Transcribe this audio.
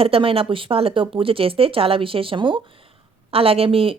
భరితమైన పుష్పాలతో పూజ చేస్తే చాలా విశేషము. అలాగే మీ